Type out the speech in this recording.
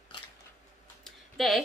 There.